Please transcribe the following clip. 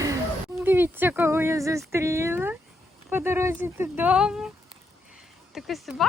Дивіться, кого я зустріла по дорозі додому. Таку собаку.